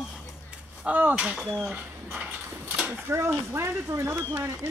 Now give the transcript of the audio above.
Oh, thank God. This girl has landed from another planet.